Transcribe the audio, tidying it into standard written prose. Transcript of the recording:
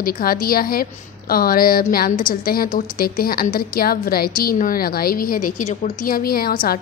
दिखा दिया है और मैं अंदर चलते हैं तो देखते हैं अंदर क्या वैरायटी इन्होंने लगाई हुई है। देखिए जो कुर्तियाँ भी हैं और साथ।